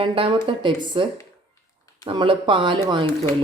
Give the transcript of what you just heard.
രണ്ടാമത്തെ ടിപ്സ്, നമ്മൾ പാല് വാങ്ങിക്കുമല്ലോ.